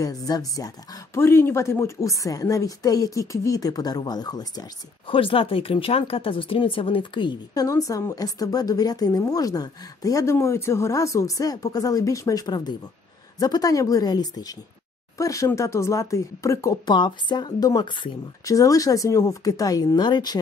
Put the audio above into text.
Завзята. Порівнюватимуть усе, навіть те, які квіти подарували холостячці. Хоч Злата і кримчанка, та зустрінуться вони в Києві. Анонсам СТБ довіряти не можна, та я думаю, цього разу все показали більш-менш правдиво. Запитання були реалістичні. Першим тато Злати прикопався до Максима. Чи залишилась у нього в Китаї наречена?